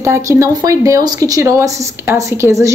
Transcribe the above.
Que não foi Deus que tirou as riquezas.